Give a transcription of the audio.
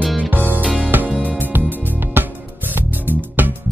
(no speech)